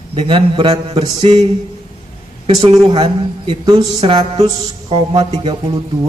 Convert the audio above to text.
Dengan berat bersih keseluruhan itu 100,32